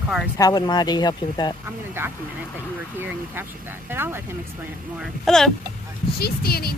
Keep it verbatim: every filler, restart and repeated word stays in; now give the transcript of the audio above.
Cars. How would my I D help you with that? I'm gonna document it that you were here and you captured that. But I'll let him explain it more. Hello. She's standing.